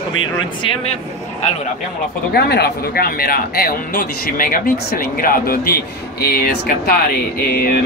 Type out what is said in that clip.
Scoprirlo insieme. Allora, apriamo la fotocamera. La fotocamera è un 12 megapixel in grado di scattare.